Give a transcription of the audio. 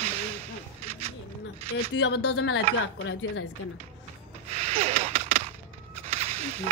এ তুই আবার দরজা মেলায় তুই আগ করে তুই যাইস কেন?